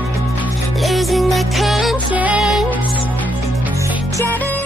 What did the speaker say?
Losing my conscience. Driving.